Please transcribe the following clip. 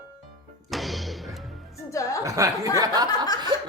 진짜요? 아니야.